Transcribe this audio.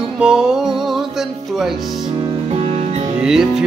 More than thrice. If